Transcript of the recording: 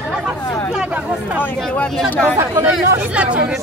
O, jakie ładne. Kolejności.